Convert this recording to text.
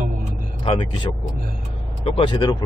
보는데요. 다 느끼셨고. 예. 효과 제대로.